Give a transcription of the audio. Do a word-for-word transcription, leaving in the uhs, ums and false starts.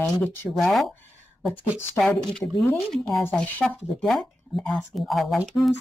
Manga Tarot. Let's get started with the reading. As I shuffle the deck, I'm asking all light beings